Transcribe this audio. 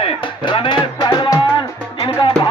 रमेश पहलवान जिनका।